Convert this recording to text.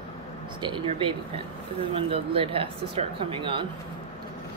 Stay in your baby pen. This is when the lid has to start coming on.